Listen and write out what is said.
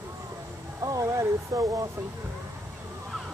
Oh, that is so awesome.